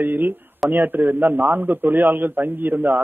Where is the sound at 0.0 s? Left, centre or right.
Right.